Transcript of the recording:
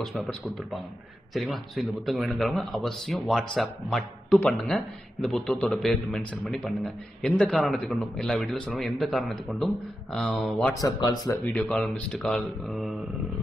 Question papers கொடுத்துருப்பாங்க. சரிங்களா? So இந்த புத்தகம் வேணுங்கிறவங்க அவசியம் வாட்ஸ்அப் மட்டும் பண்ணுங்கள். இந்த புத்தகத்தோட பேர் மென்ஷன் பண்ணி பண்ணுங்கள். எந்த காரணத்தை கொண்டும், எல்லா வீடியோலும் சொல்லுவாங்க, எந்த காரணத்தை கொண்டும் WhatsApp கால்ஸில் video call, missed call.